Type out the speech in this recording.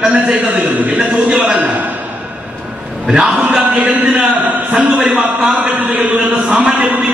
തന്നെ ചെയ്തത് എന്ന്. എന്റെ ചോദ്യം അതല്ല. രാഹുൽ ഗാന്ധി എന്തിന് സംഘപരിവാർ ടാർഗറ്റ് ചെയ്യുന്നു എന്ന് സാമാന്യ ബുദ്ധി.